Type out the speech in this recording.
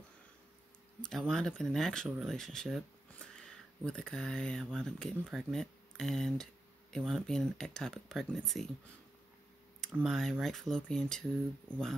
I wound up in an actual relationship with a guy. I wound up getting pregnant, and it wound up being an ectopic pregnancy. My right fallopian tube wound